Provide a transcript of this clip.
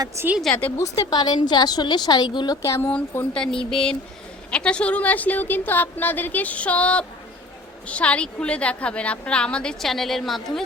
যাতে বুঝতে পারেন যে আসলে শাড়িগুলো কেমন, কোনটা নিবেন। একটা শোরুমে আসলেও কিন্তু আপনাদেরকে সব শাড়ি খুলে দেখাবেন। আপনারা আমাদের চ্যানেলের মাধ্যমে।